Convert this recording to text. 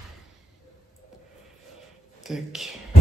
Tac.